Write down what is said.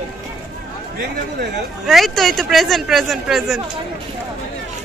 এই তো, এই তো, present present present.